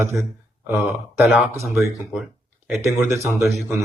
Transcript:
അത് തലാഖ് സംഭവിക്കുമ്പോൾ ഏറ്റവും കൂടുതൽ സന്തോഷിക്കുന്നു.